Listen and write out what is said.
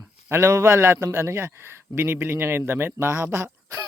Alam mo ba lahat ng ano niya, binibili niya ngayon damit, mahaba.